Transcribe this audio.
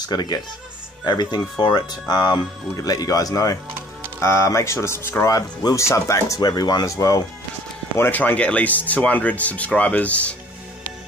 Got to get everything for it. We'll let you guys know. Make sure to subscribe. We'll sub back to everyone as well. I want to try and get at least 200 subscribers.